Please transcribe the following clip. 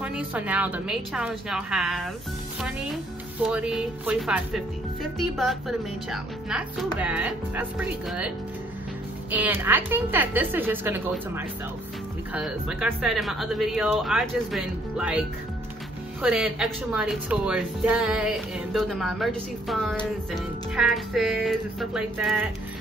20. So now the May challenge now has 20, 40, 45, 50. 50 bucks for the May challenge. Not too bad. That's pretty good. And I think that this is just gonna go to myself because, like I said in my other video, I just been like putting extra money towards debt and building my emergency funds and taxes and stuff like that.